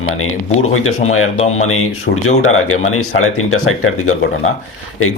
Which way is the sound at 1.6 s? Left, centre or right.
Left.